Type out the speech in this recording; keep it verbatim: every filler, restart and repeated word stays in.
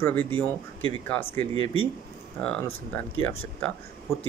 प्रविधियों के विकास के लिए भी अनुसंधान की आवश्यकता होती।